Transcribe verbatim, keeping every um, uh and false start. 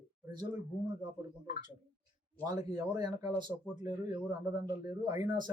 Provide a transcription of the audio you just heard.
ప్రజలు భూమిని కాపాడుకుంటూ వచ్చారు. వాళ్ళకి ఎవరు వెనకాల సపోర్ట్ లేరు, ఎవరు అండదండలు లేరు. అయినా సరే.